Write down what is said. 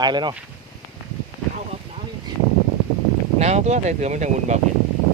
ายเลยเนาะ หนาวครับหนาว หนาวตัวใส่เสือมันจังอุ่นแบบนี้